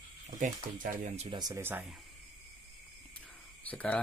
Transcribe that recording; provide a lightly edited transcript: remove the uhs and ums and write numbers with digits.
Oke, pencarian sudah selesai. Sekarang.